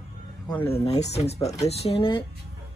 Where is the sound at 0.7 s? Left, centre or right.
Left.